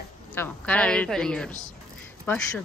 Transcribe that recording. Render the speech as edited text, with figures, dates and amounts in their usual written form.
Tamam, karar verip dönüyoruz. Başladı.